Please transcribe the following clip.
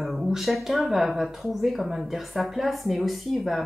Où chacun va trouver, comment dire, sa place, mais aussi va